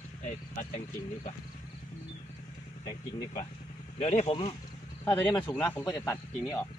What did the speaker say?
เอ้ยตัดแต่งกิ่งดีกว่า แต่งกิ่งดีกว่า เดี๋ยวนี้ผม ถ้าตัวนี้มันสูงนะ ผมก็จะตัดกิ่งนี้ออก